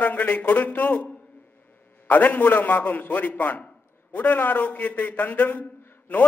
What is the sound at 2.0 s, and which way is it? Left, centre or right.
A man's voice, left.